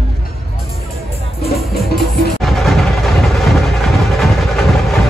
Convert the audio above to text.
(no speech)